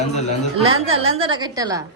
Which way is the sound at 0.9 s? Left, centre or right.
Centre.